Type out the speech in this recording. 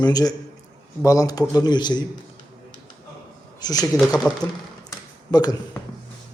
Önce bağlantı portlarını göstereyim. Şu şekilde kapattım. Bakın.